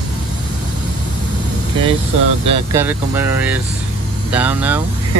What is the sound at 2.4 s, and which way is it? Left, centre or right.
Speech, right.